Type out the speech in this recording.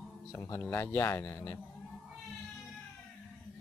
Song hình lá dài nè anh em.